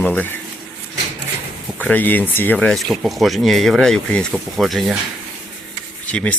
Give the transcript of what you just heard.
Українці єврейського походження, ні, євреї українського походження. В тій.